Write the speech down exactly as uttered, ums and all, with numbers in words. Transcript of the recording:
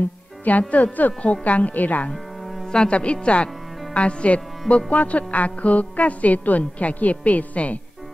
成做做苦工的人。三十一节，亚设无赶出亚科佮西顿徛起的百姓。